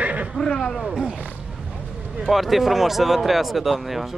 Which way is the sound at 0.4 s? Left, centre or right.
Centre.